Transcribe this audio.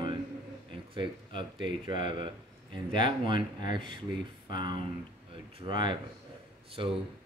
And clicked update driver, and that one actually found a driver. So.